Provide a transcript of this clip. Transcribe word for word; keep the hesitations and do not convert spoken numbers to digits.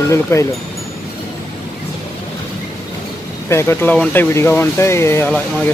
వెల్లుల్లిపాయలు ప్యాకెట్లో ఉంటాయి, విడిగా ఉంటాయి, అలా మనకి.